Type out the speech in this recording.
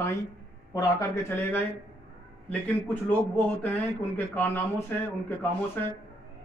आई और आकर के चले गए, लेकिन कुछ लोग वो होते हैं कि उनके कारनामों से, उनके कामों से।